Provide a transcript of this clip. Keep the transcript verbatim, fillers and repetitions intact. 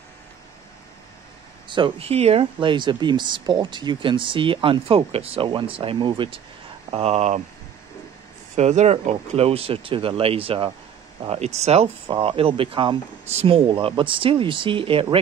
So here, laser beam spot, you can see unfocused. So once I move it uh, further or closer to the laser uh, itself, uh, it'll become smaller, but still you see a